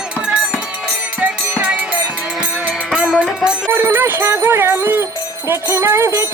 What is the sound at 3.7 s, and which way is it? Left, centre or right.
Jingle bell, right.